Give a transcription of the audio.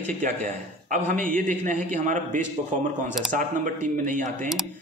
देखिए क्या क्या है। अब हमें ये देखना है कि हमारा बेस्ट परफॉर्मर कौन सा है। 7 नंबर टीम में नहीं आते हैं।